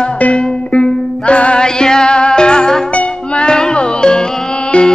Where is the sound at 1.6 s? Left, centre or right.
Centre.